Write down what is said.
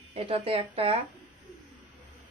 এটাতে একটা।